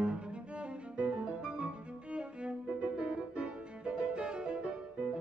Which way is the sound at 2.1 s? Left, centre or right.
Right.